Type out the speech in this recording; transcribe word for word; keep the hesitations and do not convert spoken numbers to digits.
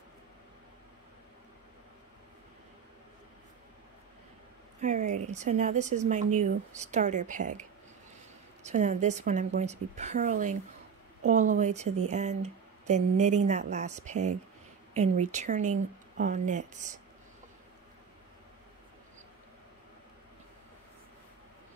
Alrighty, so now this is my new starter peg. So now this one I'm going to be purling all the way to the end, then knitting that last peg and returning all knits.